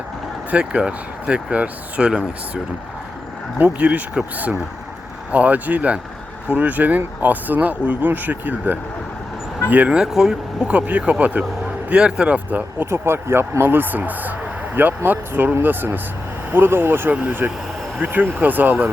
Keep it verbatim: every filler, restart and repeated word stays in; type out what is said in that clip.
Tekrar tekrar söylemek istiyorum. Bu giriş kapısını acilen projenin aslına uygun şekilde yerine koyup bu kapıyı kapatıp diğer tarafta otopark yapmalısınız. Yapmak zorundasınız. Burada ulaşabilecek bütün kazaların